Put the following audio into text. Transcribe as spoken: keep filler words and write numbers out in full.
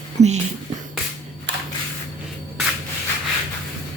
May.